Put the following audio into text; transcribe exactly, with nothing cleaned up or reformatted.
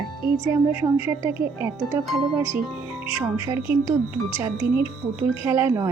এই যে আমরা সংসারটাকে এতটা ভালোবাসি, সংসার কিন্তু দু চার দিনের পুতুল খেলা নয়।